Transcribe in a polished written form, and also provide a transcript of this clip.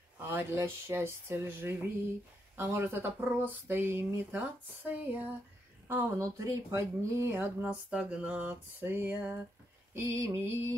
А для счастья ль живи, а может, это просто имитация, а внутри под ней одна стагнация. Ими.